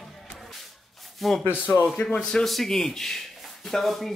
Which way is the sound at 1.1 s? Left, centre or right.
Centre.